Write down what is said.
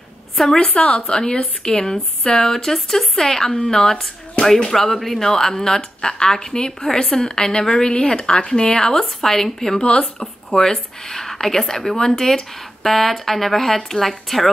Some results on your skin. So just to say, I'm not, or you probably know, I'm not an acne person. I never really had acne. I was fighting pimples, of course. I guess everyone did, but I never had like terrible